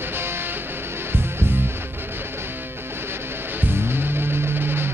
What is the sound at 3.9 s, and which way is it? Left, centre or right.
Music, right.